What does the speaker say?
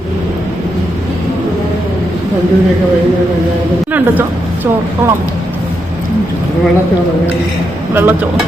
രണ്ടുപേരൊക്കെ വൈകുന്നേരം എല്ലാവരും. ഉണ്ട് ചോറ് കൊള്ളാം. വെള്ളച്ചോറ്. വെള്ളച്ചോറ്.